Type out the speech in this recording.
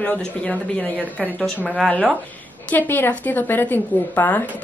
Όντως πήγαινα, δεν πήγαινα για κάτι τόσο μεγάλο. Και πήρα αυτή εδώ πέρα την κούπα.